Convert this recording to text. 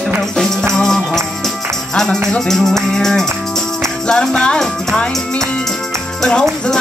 The road's been long, I'm a little bit weary, a lot of miles behind me, but home's a